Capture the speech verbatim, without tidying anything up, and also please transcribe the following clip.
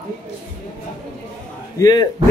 ये।